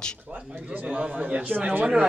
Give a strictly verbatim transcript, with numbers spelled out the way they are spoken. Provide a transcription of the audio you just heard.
Joe, no wonder.